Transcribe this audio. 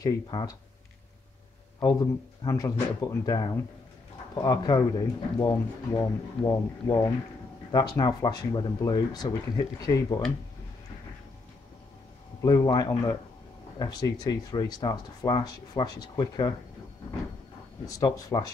Keypad, hold the hand transmitter button down, put our code in, 1111. That's now flashing red and blue, so we can hit the key button. The blue light on the FCT3 starts to flash, it flashes quicker, it stops flashing.